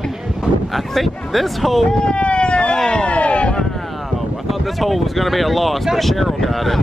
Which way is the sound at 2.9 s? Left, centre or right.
Left.